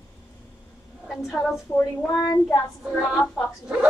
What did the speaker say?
End tidal's 41, gases are off, oxygen.